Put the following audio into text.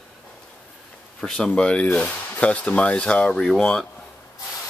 For somebody to customize however you want.